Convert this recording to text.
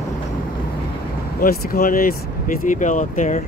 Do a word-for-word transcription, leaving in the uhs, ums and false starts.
West Dakota's is Ebell up there.